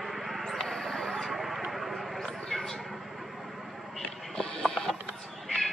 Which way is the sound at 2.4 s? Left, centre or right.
Centre.